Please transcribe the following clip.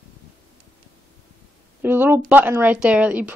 There's a little button right there that you